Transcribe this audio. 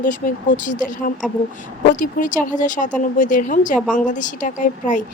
.25 দেড়হাম এবং প্রতি ভরি 4097 দেড়হাম, যা বাংলাদেশি টাকায় প্রায়।